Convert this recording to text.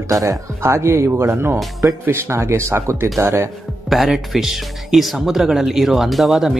ಹಾಗೆಯೇ ಇವುಗಳನ್ನು pet fish ನ ಹಾಗೆ ಸಾಕುತ್ತಿದ್ದಾರೆ. ಪ್ಯಾರೆಟ್ ಫಿಶ್ ಈ ಸಮುದ್ರಗಳಲ್ಲಿ ಇರೋ ಅಂದವಾದ.